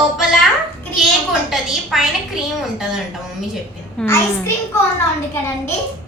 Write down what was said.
లోపల కేక్ ఉంటది, పైన క్రీమ్ ఉంటది అంట మమ్మీ చెప్పింది. Ice cream cone ఉంది కదండి.